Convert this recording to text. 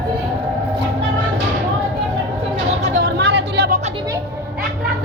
একটা রাত বকা দে, ওর মারে তুলে বকা দিবি। এক রাত।